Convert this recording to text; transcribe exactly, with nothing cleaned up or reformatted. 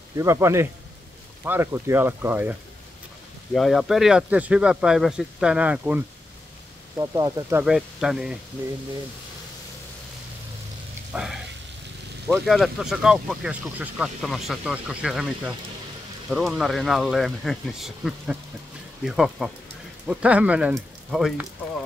Kyllä mä panin farkut jalkaan ja, ja, ja periaatteessa hyvä päivä sitten tänään, kun sataa tätä vettä, niin, niin, niin. Voi käydä tuossa kauppakeskuksessa katsomassa, että olisiko siellä mitään runnarin alle myynnissä. Joo. Mut tämmönen, oi,